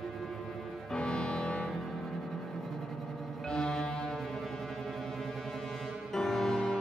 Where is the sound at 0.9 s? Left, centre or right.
Left.